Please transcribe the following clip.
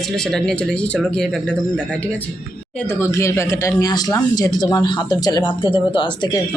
ছিল সেটা নিয়ে চলে এসেছি। চলো ঘিয়ের প্যাকেটটা তোমার দেখাই, ঠিক আছে? এই দেখো ঘিয়ের প্যাকেটটা নিয়ে আসলাম, যেহেতু তোমার আতপ চালে ভাত খেতে হবে, তো আজ থেকে।